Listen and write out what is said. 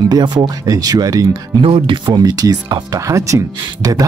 Therefore ensuring no deformities after hatching. The